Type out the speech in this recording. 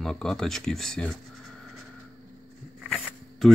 Накаточки все. То